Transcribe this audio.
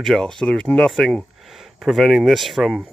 Gel. So there's nothing preventing this from